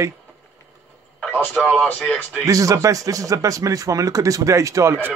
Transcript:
Hostile RCXD. This is the best. This is the best military one. I mean, look at this with the HDR. Looks